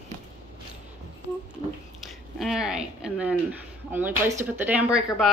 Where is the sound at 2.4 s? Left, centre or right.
Centre.